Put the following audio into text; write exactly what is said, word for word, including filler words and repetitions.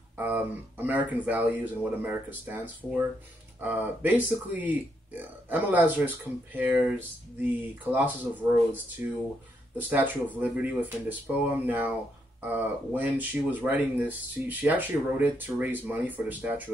Um, American values and what America stands for. Uh, basically, Emma Lazarus compares the Colossus of Rhodes to the Statue of Liberty within this poem. Now, uh, when she was writing this, she, she actually wrote it to raise money for the Statue